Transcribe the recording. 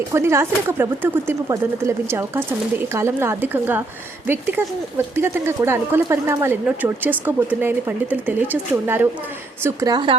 కొన్ని రాశులకు ప్రభుత్వ గుర్తింపు, పదోన్నతి లభించే అవకాశం ఉంది. ఈ కాలంలో ఆర్థికంగా, వ్యక్తిగతంగా కూడా అనుకూల పరిణామాలు ఎన్నో చోటు చేసుకోబోతున్నాయని పండితులు తెలియజేస్తూ ఉన్నారు. శుక్ర,